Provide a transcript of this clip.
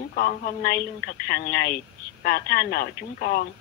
Con hôm nay lương thực hàng ngày và tha nợ chúng con.